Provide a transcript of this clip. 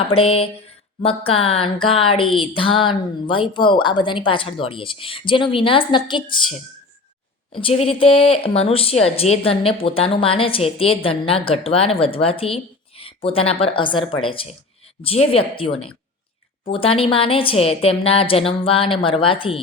આપણે મકાન, ગાડી, ધન, વૈભવ આ બધાની પાછળ દોડીએ છીએ, જેનો વિનાશ નક્કી જ છે. જેવી રીતે મનુષ્ય જે ધનને પોતાનું માને છે તે ધનના ઘટવા અને વધવાથી પોતાના પર અસર પડે છે. જે વ્યક્તિઓને પોતાની માને છે તેમના જન્મવા અને મરવાથી.